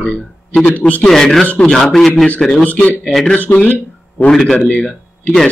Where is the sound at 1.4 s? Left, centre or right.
Left.